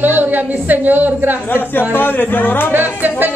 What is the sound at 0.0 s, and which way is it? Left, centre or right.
A woman's voice, right.